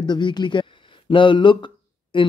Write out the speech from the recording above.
The weekly. Now look in.